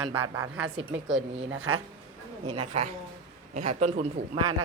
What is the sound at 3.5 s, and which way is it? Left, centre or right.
A woman's voice, right.